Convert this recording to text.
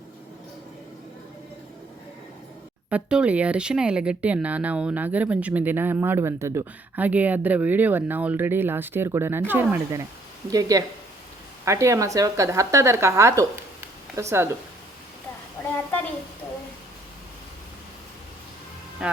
ಪತ್ತೋಳಿಯ ಅರಿಶಿನ ಎಲೆ ಗಟ್ಟಿಯನ್ನು ನಾವು ನಾಗರ ಪಂಚಮಿ ದಿನ ಮಾಡುವಂಥದ್ದು. ಹಾಗೆ ಅದರ ವಿಡಿಯೋವನ್ನು already last year ಕೂಡ ನಾನು ಶೇರ್ ಮಾಡಿದ್ದೇನೆ. ಗೆ ಅಟಿಯಮ್ಮ ಸೇವಕದ ಹತ್ತದರ್ಕ ಹಾತು ಪ್ರಸಾದು.